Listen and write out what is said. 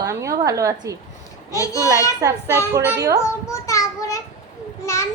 আমিও ভালো আছি। একটু লাইক সাবস্ক্রাইব করে দিও। তারপরে।